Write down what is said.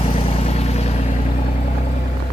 (no speech)